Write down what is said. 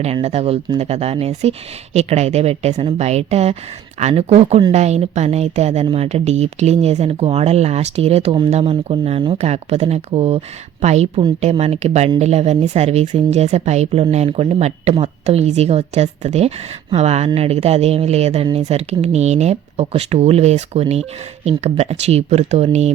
ఎండ తగులుతుంది కదా అనేసి ఇక్కడైతే పెట్టేశాను. బయట అనుకోకుండా అయిన పని అయితే అదనమాట. డీప్ క్లీన్ చేశాను. గోడలు లాస్ట్ ఇయరే తోముదాం అనుకున్నాను. కాకపోతే నాకు పైప్ ఉంటే మనకి బండిలు అవన్నీ సర్వీసింగ్ చేసే పైపులు ఉన్నాయనుకోండి, మట్టి మొత్తం ఈజీగా వచ్చేస్తుంది. మా వారిని అడిగితే అదేమీ లేదనేసరికి ఇంక నేనే ఒక స్టూల్ వేసుకొని ఇంకా చీపురుతోని.